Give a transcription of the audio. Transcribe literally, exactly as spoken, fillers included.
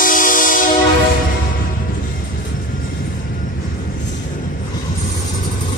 (no speech)